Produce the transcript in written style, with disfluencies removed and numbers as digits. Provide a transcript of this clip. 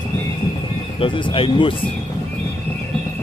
Das ist ein Muss.